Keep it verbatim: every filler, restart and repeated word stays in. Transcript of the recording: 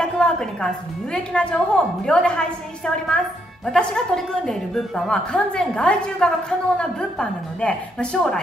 宅ワークに関する有益な情報を無料で配信しております。私が取り組んでいる物販は完全外注化が可能な物販なので、まあ、将来